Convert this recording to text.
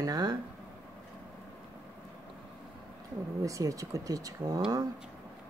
ஒரு ஊசியை வச்சு குத்தி வச்சுக்குவோம்.